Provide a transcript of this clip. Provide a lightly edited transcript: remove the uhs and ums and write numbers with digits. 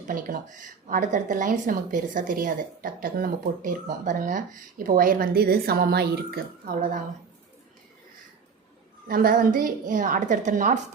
பண்ணிக்கணும். அடுத்தடுத்த லைன்ஸ் நமக்கு பெருசாக தெரியாது, டக் டக்குன்னு நம்ம போட்டே இருப்போம். பாருங்கள், இப்போ ஒயர் வந்து இது சமமாக இருக்குது. அவ்வளோதாங்க. நம்ம வந்து அடுத்தடுத்த நாட்ஸ்.